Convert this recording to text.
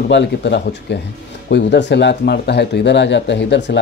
Football की तरह हो चुके हैं। कोई उधर से लात मारता है तो इधर आ जाता है, इधर से लात।